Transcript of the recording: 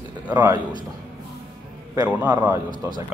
Raajuusto. Perunaa raajuustoa.